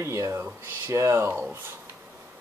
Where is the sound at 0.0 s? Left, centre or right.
Right.